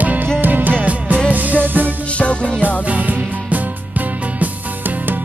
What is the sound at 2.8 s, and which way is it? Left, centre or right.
Music, right.